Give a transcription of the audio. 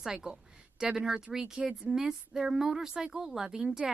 Deb and her three kids miss their motorcycle-loving dad.